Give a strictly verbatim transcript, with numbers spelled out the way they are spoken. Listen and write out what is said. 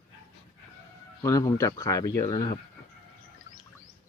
เพราะฉะนั้นผมจับขายไปเยอะแล้วนะครับ